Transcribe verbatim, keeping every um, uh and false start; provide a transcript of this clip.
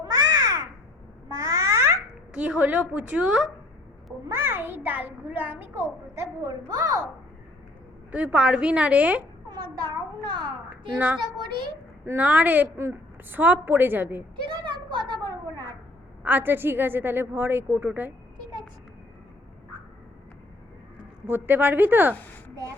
মা, মা। কি হলো পুচু? ও মা, এই ডালগুলো আমি কৌটোতে ভরবো? তুই পারবি না রে। আমার দাও না, না। চেষ্টা করি। না রে, উম, সব পড়ে যাবে। ঠিক আছে, আমি কথা বলবো না আর। আচ্ছা ঠিক আছে, তাহলে ভর এই কৌটোটায়। ঠিক আছে। ভরতে পারবি তো? দেখ।